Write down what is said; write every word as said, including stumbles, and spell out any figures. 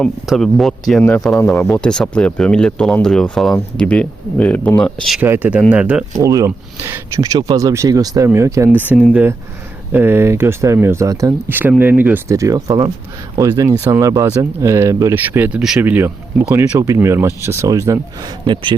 Tabii bot diyenler falan da var. Bot hesapla yapıyor, millet dolandırıyor falan gibi e, buna şikayet edenler de oluyor. Çünkü çok fazla bir şey göstermiyor. Kendisinin de e, göstermiyor zaten. İşlemlerini gösteriyor falan. O yüzden insanlar bazen e, böyle şüpheye de düşebiliyor. Bu konuyu çok bilmiyorum açıkçası. O yüzden net bir şey.